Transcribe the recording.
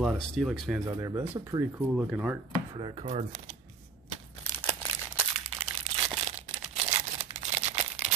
Lot of Steelix fans out there, but that's a pretty cool looking art for that card.